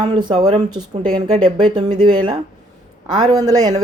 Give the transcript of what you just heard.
సవరం చూసుకుంటే కనుక 79,680.